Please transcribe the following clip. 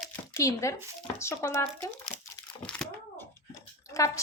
Кіндер шоколадки.